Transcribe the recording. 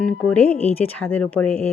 করে এই যে ছাদের উপরে।